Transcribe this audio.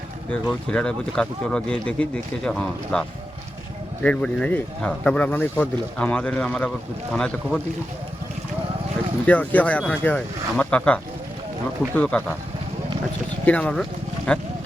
দেখ, ওই ছেলেটা বলছে, কাকু চলো, দিয়ে দেখি, দেখছে যে হ্যাঁ, লাশ। ডেড বডি নাকি? হ্যাঁ। তারপর আপনাদের খবর দিল? আমরা আবার থানায় খবর দিয়েছি। কে হয় আপনার, কে হয়? আমার কাকা, আমার খুড়তুতো কাকা। আচ্ছা, কী নাম আপনার? হ্যাঁ।